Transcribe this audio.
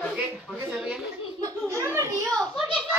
¿Por qué? ¿Por qué se ríen? Yo no me río. Porque.